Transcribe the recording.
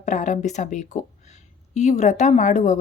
ಪ್ರಾರಂಭಿಸಬೇಕು. ಈ ವ್ರತ ಮಾಡುವವರು.